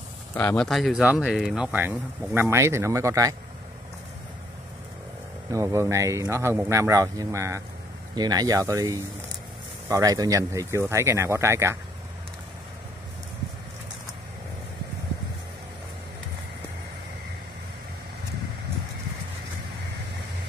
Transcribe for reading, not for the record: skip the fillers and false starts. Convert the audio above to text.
Và mít Thái siêu sớm thì nó khoảng một năm mấy thì nó mới có trái. Nhưng mà vườn này nó hơn một năm rồi, nhưng mà như nãy giờ tôi đi vào đây tôi nhìn thì chưa thấy cây nào có trái cả.